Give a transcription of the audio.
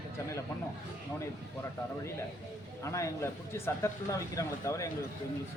சென்னையில் பண்ணோம் கவனஈர்ப்பு போராட்டம் அறவழியில். ஆனால் எங்களை பிடிச்சி சட்டத்தில் தான் வைக்கிறாங்களே தவிர எங்களுக்கு.